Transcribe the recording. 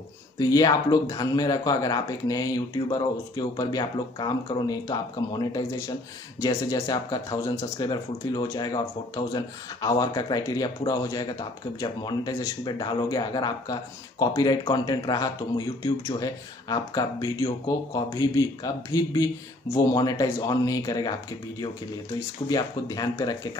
तो ये आप लोग ध्यान में रखो। अगर आप एक नए यूट्यूबर हो उसके ऊपर भी आप लोग काम करो, नहीं तो आपका मोनेटाइजेशन जैसे जैसे आपका 1000 सब्सक्राइबर फुलफिल हो जाएगा और 4000 आवर का क्राइटेरिया पूरा हो जाएगा, तो आपके जब मोनेटाइजेशन पे डालोगे, अगर आपका कॉपीराइट कंटेंट रहा तो यूट्यूब जो है आपका वीडियो को कभी भी वो मोनेटाइज ऑन नहीं करेगा आपके वीडियो के लिए। तो इसको भी आपको ध्यान पे रख के।